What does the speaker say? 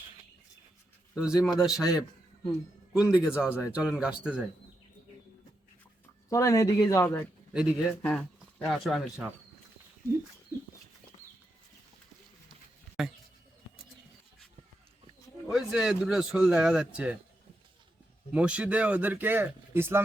তো জিম্মাদার সাহেব, কোন দিকে যাওয়া যায়? চলেন গাছতে যাই। চলেন এদিকে যাওয়া যাক। এদিকে? হ্যাঁ। আসো আমির সাহেব। ওই যে দুটো শোল দেখা যাচ্ছে, মসজিদে ওদেরকে ইসলাম।